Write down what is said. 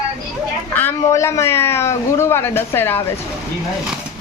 આમ ઓલામાં ગુરુવારે દશેરા આવે છે.